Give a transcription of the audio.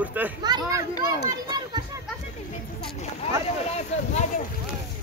Marinaru, bă, Marinaru, că așa te înveți să Haide, mă, lasă-l, haide, mă.